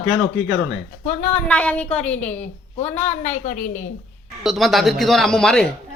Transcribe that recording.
কেন, কি কারণে? কোনো অন্যায় আমি করিনি, কোনো অন্যায় করিনি। তো তোমার দাদির কি তোমার আম্মু মারে?